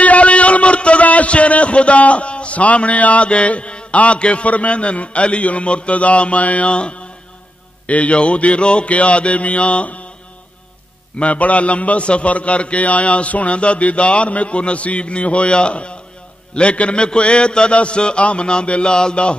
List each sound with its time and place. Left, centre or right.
0.0 s a man's voice: left
11.1 s a man's voice: left